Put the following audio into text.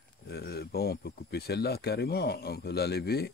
Bon, on peut couper celle-là carrément, on peut l'enlever.